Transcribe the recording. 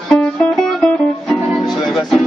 (no speech)